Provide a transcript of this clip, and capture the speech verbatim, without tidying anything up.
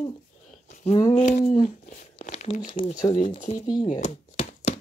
So the T V guy.